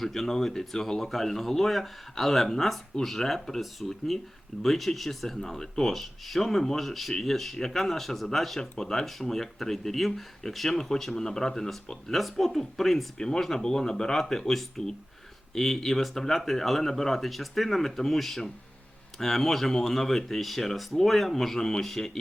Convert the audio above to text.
Оновити цього локального лоя, але в нас вже присутні бичачі сигнали. Тож, яка наша задача в подальшому як трейдерів, якщо ми хочемо набрати на спот? Для споту, в принципі, можна було набирати ось тут і виставляти, але набирати частинами, тому що можемо оновити ще раз лоя, можемо ще.